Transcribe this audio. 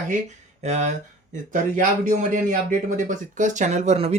आहे. तर या व्हिडिओमध्ये आणि अपडेटमध्ये बस इतकंच. चॅनलवर नवीन.